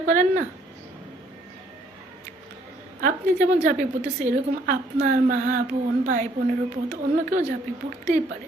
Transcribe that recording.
করেন না? আপনি যেমন ঝাঁপিয়ে পড়তেছে, এরকম আপনার মা, বোন, ভাই বোনের উপর তো অন্য কেউ ঝাঁপিয়ে পড়তেই পারে।